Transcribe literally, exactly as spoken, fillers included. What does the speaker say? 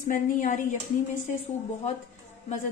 Smell नहीं आ रही यखनी में से, सूप बहुत मज़ेदार।